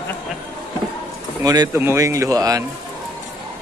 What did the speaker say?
Ngunit umuwing luhaan.